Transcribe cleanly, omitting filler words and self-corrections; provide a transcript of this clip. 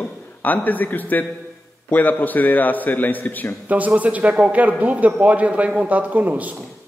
Antes de que usted pueda proceder a hacer la inscripción. Então, se você tiver qualquer dúvida, pode entrar em contato conosco.